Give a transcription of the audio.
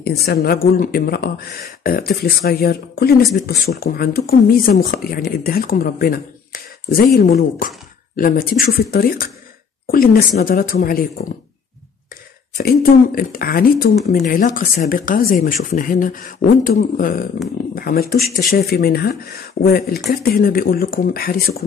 إنسان، رجل، امرأة، طفل صغير، كل الناس بتبص لكم. عندكم ميزة يعني اديها لكم ربنا، زي الملوك لما تمشوا في الطريق كل الناس نظراتهم عليكم. فأنتم عانيتم من علاقة سابقة زي ما شفنا هنا، وأنتم عملتوش تشافي منها. والكارت هنا بيقول لكم حارسكم.